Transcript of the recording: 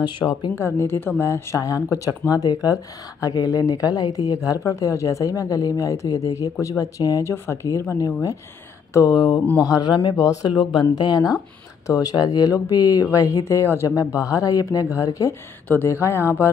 Shopping करनी थी तो मैं शायान को चकमा देकर अकेले निकल आई थी। ये घर पर थे और जैसे ही मैं गली में आई तो ये देखिए कुछ बच्चे हैं जो फ़कीर बने हुए हैं। तो मुहर्रम में बहुत से लोग बनते हैं ना, तो शायद ये लोग भी वही थे। और जब मैं बाहर आई अपने घर के तो देखा यहाँ पर।